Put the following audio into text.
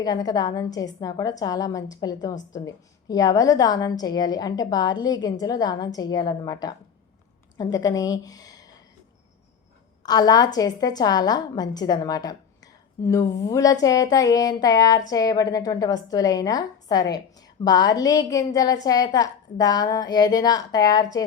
కనుక దానం చేసినా కూడా చాలా మంచి ఫలితం వస్తుంది. యవలు దానం చేయాలి అంటే బార్లీ గింజలు దానం చేయాలన్నమాట. అందుకని అలా చేస్తే చాలా మంచిదన్నమాట. నువ్వుల చేత ఏం తయారు చేయబడినటువంటి వస్తువులైనా సరే, బార్లీ గింజల చేత దానం ఏదైనా తయారు చేసి.